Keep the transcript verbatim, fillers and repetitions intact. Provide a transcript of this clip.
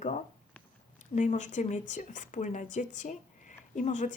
No i możecie mieć wspólne dzieci i możecie